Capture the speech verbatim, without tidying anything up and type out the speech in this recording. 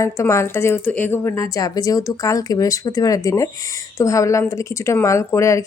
তো মালটা যেহেতু এগোবে না, যাবে যেহেতু কালকে বৃহস্পতিবারের দিনে, তো ভাবলাম তাহলে কিছুটা মাল করে আর।